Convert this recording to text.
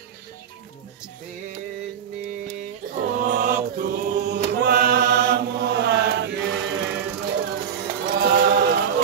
Pinyni Ok thurwa.